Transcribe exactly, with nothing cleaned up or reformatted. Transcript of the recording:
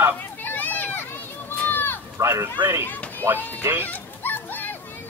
Riders ready. Watch the gate.